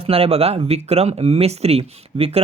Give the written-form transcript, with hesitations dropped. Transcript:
असणार आहे बघा विक्रम मिस्री. विक्रम.